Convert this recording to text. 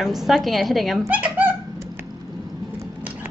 I'm sucking at hitting him.